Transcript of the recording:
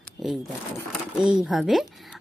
এই দেখো, এইভাবে।